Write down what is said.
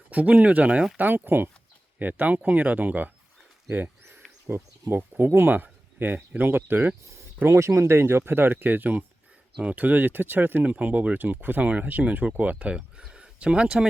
구근류잖아요. 땅콩, 예, 땅콩이라던가, 예, 뭐 고구마, 예, 이런 것들, 그런 거 심은데 이제 옆에다 이렇게 좀 두더지 퇴치할 수 있는 방법을 좀 구상을 하시면 좋을 것 같아요. 지금 한참에.